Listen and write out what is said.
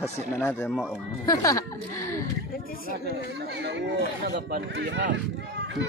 Thasi mana te ma om.